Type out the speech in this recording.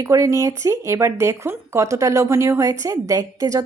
করে নিয়েছি। এবার দেখুন কতটা লোভনীয় হয়েছে। দেখতে যত।